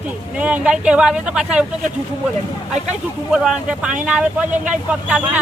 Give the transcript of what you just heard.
ને અંગાઈ કહેવા આવે તો પાછા એવું કહે કે જૂઠું બોલે. અહીં કઈ જૂઠું બોલવાનું છે? પાણી ના આવે તો જ અંગાઈ પગ ચાલીને.